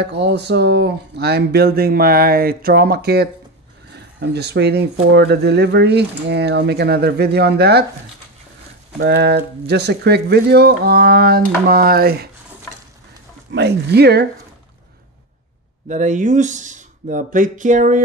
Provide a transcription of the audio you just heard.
Also, I'm building my trauma kit. I'm just waiting for the delivery and I'll make another video on that. But just a quick video on my gear that I use, the plate carrier.